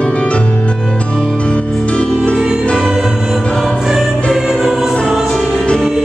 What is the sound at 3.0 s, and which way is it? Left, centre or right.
Music, centre.